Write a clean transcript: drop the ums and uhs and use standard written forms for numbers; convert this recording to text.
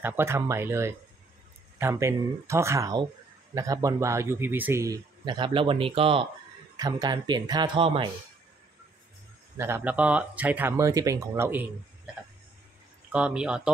ครับก็ทำใหม่เลย ทำเป็นท่อขาวนะครับ ball valve UPVC นะครับแล้ววันนี้ก็ทำการเปลี่ยนท่าท่อใหม่ นะครับแล้วก็ใช้ timer ที่เป็นของเราเองนะครับ ก็มี auto